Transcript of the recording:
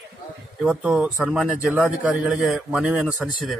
ಇವತ್ತು ಸನ್ಮಾನ್ಯ ಜಿಲ್ಲಾಧಿಕಾರಿಗಳಿಗೆ ಮನವಿಯನ್ನು ಸಲ್ಲಿಸಿದ್ದೇವೆ.